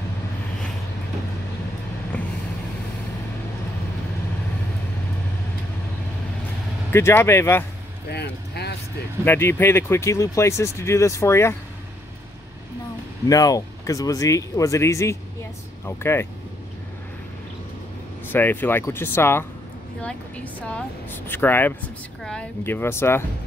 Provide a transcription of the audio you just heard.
Good job, Ava. Fantastic. Now, do you pay the Quikee Lube places to do this for you? No. No, because was it easy? Yes. Okay. Say if you like what you saw. If you like what you saw. Subscribe. Subscribe. And give us a.